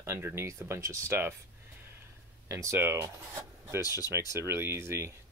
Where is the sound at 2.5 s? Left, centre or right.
Right.